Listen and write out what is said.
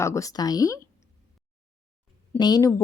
బాగొస్తాయి. నేను.